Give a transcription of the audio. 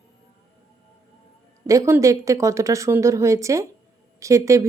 দেখুন দেখতে কতটা সুন্দর হয়েছে, খেতে।